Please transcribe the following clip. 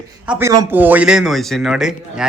അപ്പൊ ഇവൻ പോയില്ലേന്ന് ചോദിച്ചു എന്നോട്. ഞാൻ.